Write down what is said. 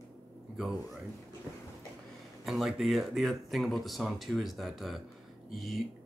Go, right? And like the other thing about the song too is that you.